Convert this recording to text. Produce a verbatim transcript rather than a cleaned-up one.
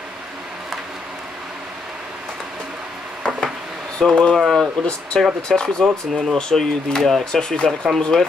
So we'll, uh, we'll just check out the test results, and then we'll show you the uh, accessories that it comes with.